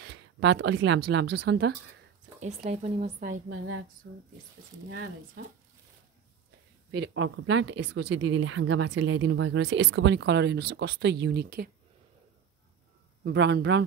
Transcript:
पात अलिक लाम्चो लाम्चो छ नि त। यसलाई पनि म साइडमा राख्छु। त्यसपछि यहाँ रहेछ फेरि अर्को प्लान्ट, यसको चाहिँ दिदीले हाँगा माछेर ल्याइदिनु भएको रहेछ। यसको पनि कलर हेर्नुहोस् न कस्तो युनिक के, ब्राउन ब्राउन।